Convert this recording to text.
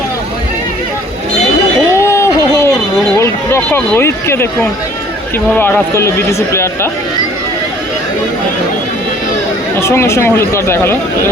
ও হো হো, গোলরক্ষক রোহিতকে দেখুন কীভাবে আঘাত করলো বিদেশি প্লেয়ারটা, সঙ্গে সঙ্গে হলুদ কার্ড দেখালো।